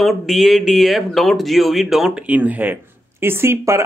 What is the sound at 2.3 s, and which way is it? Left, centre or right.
Speech, centre.